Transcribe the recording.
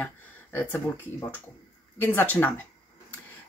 cebulki i boczku. Więc zaczynamy.